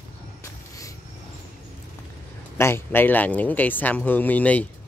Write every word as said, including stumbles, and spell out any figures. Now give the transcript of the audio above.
Đây, đây là những cây sam hương mini.